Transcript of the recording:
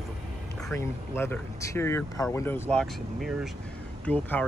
Cream leather interior, power windows, locks and mirrors, dual power.